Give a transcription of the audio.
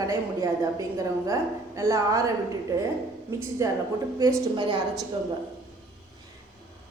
கடைய முடியாது அப்படிங்கிறவங்க நல்லா ஆற விட்டுட்டு மிக்ஸி ஜாரில் போட்டு பேஸ்ட்டு மாதிரி அரைச்சிக்கோங்க.